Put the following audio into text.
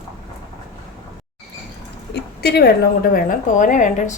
ഇത്തിരി വെള്ളം കൂടെ വേണം, തോനെ വേണ്ട.